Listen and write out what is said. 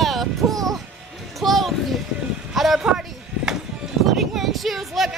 Cool clothes at our party, including wearing shoes. Look.